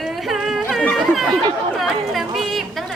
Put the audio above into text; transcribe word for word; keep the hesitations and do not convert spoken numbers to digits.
เหมือนน้ำบีบตั้งแต่